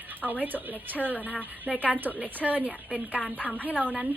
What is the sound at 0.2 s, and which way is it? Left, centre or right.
A woman's voice, right.